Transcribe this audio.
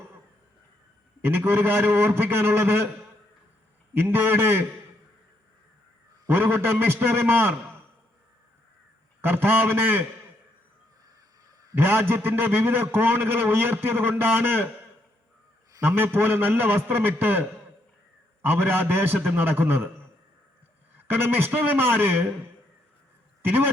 എനിക്കൊരു കാര്യം ഓർപ്പിക്കാനുള്ളത്, ഇന്ത്യയുടെ ഒരു കൂട്ടം മിഷണറിമാർ കർത്താവിനെ രാജ്യത്തിന്റെ വിവിധ കോണുകൾ ഉയർത്തിയത് കൊണ്ടാണ് നമ്മെപ്പോലെ നല്ല വസ്ത്രമിട്ട് അവരാ ദേശത്തിൽ നടക്കുന്നത്. കാരണം മിഷണറിമാര്.